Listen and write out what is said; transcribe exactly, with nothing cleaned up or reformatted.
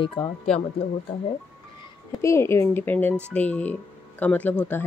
का क्या मतलब होता है? Happy independence day का मतलब होता है।